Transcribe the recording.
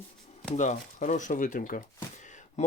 Да, хороша витримка.